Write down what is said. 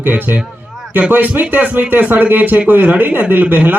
છે કે કોઈ સ્મિતે સ્મિતે સળગે છે, કોઈ રડીને દિલ બહેલા.